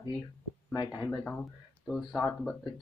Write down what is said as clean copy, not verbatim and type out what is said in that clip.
अभी मैं टाइम बताऊं तो 7।